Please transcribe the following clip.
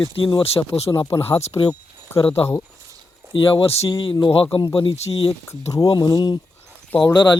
3 वर्षापासून आपण हाच प्रयोग करत आहोत. यावर्षी नोहा कंपनीची एक ध्रुव म्हणून पावडर आली.